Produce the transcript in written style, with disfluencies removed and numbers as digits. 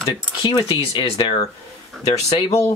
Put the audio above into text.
The key with these is they're sable.